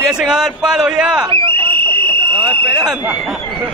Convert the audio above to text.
Empiecen a dar palos ya. Estamos esperando.